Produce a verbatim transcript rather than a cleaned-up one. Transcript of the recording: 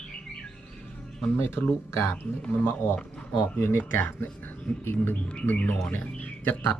มันไม่ทะลุกาบนี่มันมาออกออกอยู่ในกาบเนี่ยอีกหนึ่งหนึ่งหน่อเนี่ย จะตัด